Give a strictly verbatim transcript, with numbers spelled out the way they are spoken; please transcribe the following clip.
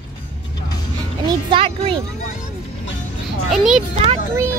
It needs that green. It needs that green.